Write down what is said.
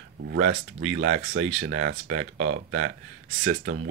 rest relaxation aspect of that system.